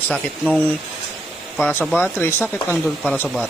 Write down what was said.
Sakit nung para sa battery, sakit lang doon para sa battery.